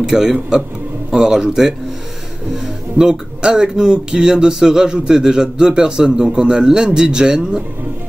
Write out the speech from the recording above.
Qui arrive, hop, on va rajouter. Donc avec nous qui vient de se rajouter déjà deux personnes, donc on a l'Indigène.